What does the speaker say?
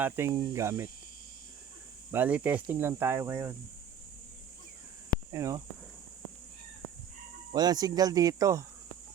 Ating gamit. Bali, testing lang tayo ngayon. Ano? Walang signal dito.